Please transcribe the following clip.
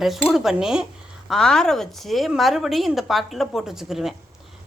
சூடு பண்ணி ஆற வச்சு மறுபடியும் இந்த பாட்டில் போட்டு வச்சுக்கிருவேன்.